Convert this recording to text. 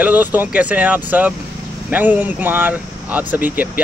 Hello दोस्तों, कैसे हैं आप सब। मैं हूं ओम कुमार, आप सभी के।